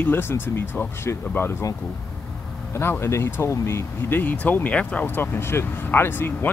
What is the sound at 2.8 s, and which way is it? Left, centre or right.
Speech, left.